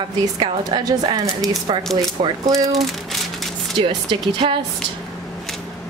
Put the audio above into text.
The scalloped edges and the sparkly poured glue. Let's do a sticky test.